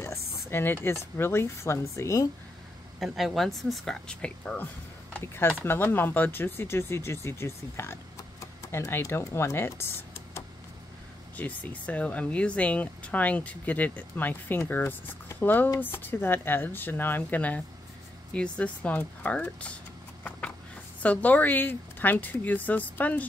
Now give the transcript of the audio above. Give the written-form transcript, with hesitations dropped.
This, and it is really flimsy, and I want some scratch paper because Melon Mambo juicy, juicy, juicy, juicy pad, and I don't want it juicy. So I'm using, trying to get it, my fingers as close to that edge, and now I'm gonna use this long part. So Lori, time to use those sponge.